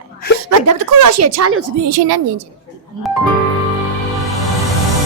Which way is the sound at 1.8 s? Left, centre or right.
Right.